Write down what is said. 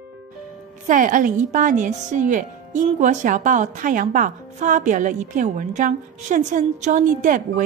在2018年4月，英国小报《太阳报》发表了一篇文章，声称 Johnny Depp 为。